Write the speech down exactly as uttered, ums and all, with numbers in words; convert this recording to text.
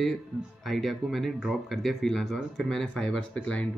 Idea को मैंने drop कर दिया फ्रीलांस वाला। फिर मैंने फाइवर्स पे क्लाइंट।